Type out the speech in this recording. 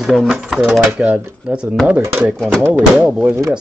Them for like that's another thick one. Holy hell, boys, we got